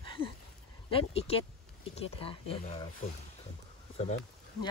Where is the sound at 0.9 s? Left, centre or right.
Left.